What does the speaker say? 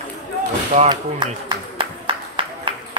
Вот так, умничка.